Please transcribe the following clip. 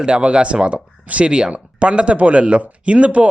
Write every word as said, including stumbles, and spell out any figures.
അവകാശവാദം ശരിയാണ്. പണ്ടത്തെ പോലല്ലോ ഇന്നിപ്പോൾ.